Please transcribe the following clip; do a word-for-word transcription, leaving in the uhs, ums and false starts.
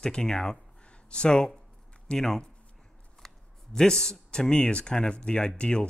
Sticking out. So, you know, this to me is kind of the ideal.